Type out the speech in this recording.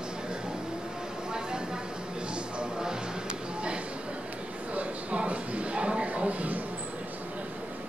Galaxy Adult Ultimate.